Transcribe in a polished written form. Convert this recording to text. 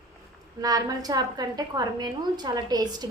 Normal చేప కంటే కొరమేను చాలా టేస్ట్.